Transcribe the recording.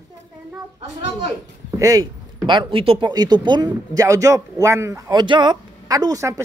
Hei, baru itu pun ja ojop, wan ojop, aduh, sampe.